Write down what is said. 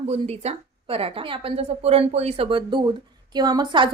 बुंदीचा पराठा. आपण जसं पुरणपोळीसोबत दूध किंवा मग साजूक.